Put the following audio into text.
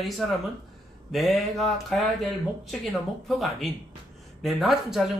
이 사람은 내가 가야 될 목적이나 목표가 아닌 내 낮은 자존.